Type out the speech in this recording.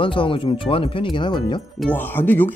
성을 좀 좋아하는 편이긴 하거든요. 와, 근데 여기.